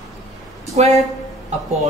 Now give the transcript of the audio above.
Square upon.